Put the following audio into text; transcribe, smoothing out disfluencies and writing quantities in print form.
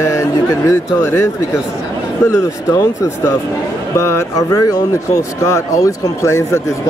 And you can really tell it is because the little stones and stuff. But our very own Nicole Scott always complains that this